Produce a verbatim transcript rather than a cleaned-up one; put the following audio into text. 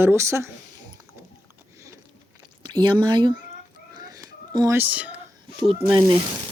Роса я маю. Ось тут в мене.